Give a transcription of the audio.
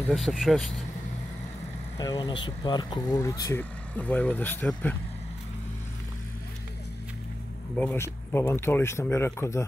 56. Evo nas u parku u ulici Vojvode Stepe. Boban Tolić nam je rekao da